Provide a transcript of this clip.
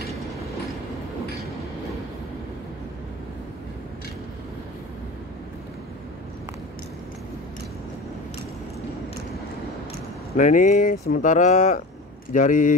Nah, ini sementara jari